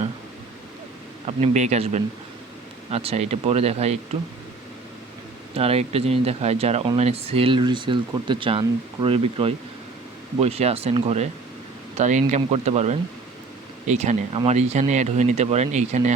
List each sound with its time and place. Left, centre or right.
1.4 s speech: right
5.5 s speech: centre